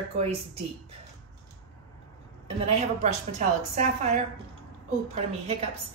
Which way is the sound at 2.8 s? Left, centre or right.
Right.